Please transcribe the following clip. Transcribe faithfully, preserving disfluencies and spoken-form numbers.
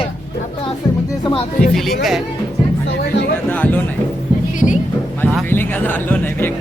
आता असं म्हणजे असं माझं फिलिंग काय? माझी फिलिंग आता आलो नाही. फिलिंग. माझी फिलिंग आता आलो नाही. मी.